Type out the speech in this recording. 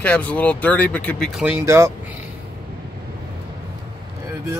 Cab's a little dirty, but could be cleaned up. And it